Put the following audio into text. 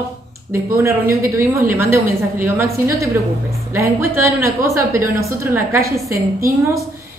Después de una reunión que tuvimos, le mandé un mensaje, le digo: Maxi, no te preocupes, las encuestas dan una cosa, pero nosotros en la calle sentimos.